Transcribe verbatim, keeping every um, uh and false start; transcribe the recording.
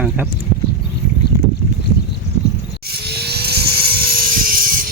ครับ